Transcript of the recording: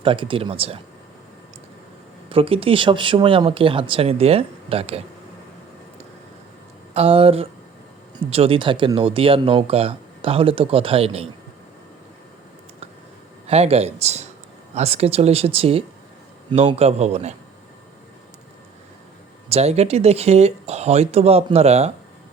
প্রাকৃতির মাঝে। প্রকৃতি সবসময় আমাকে হাতছানি দিয়ে ডাকে। আর যদি থাকে নদী আর নৌকা, তাহলে তো কথাই নেই। হ্যাঁ গাইজ, আজকে চলে এসেছি নৌকা ভবনে। জায়গাটি দেখে হয়তোবা আপনারা